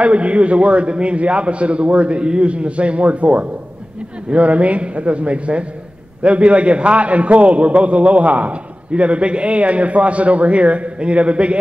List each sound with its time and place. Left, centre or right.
0.0 s a man's voice: right